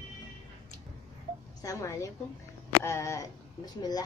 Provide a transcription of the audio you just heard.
السلام عليكم. بسم الله.